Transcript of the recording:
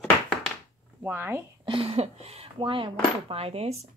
Why? Why I want to buy this?